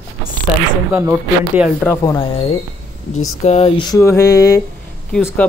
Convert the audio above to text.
Samsung का note 20 ultra phone आया है, जिसका इशू है कि उसका।